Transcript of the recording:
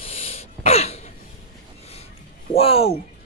Wow.